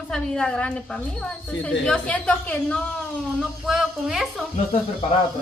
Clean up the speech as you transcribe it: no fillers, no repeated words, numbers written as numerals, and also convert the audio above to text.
Responsabilidad grande para mí, ¿va? Entonces yo siento que no puedo con eso. No estás preparada.